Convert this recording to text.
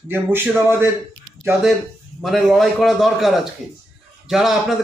যে মুর্শিদাবাদের যাদের মানে লড়াই করা দরকার আজকে, যারা আপনাদের।